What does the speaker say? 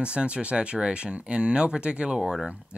Sensor saturation, in no particular order,